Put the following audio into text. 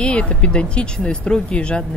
Это педантичные, строгие, жадные.